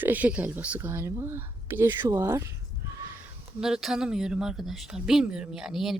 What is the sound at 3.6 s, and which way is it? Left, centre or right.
Speech, centre.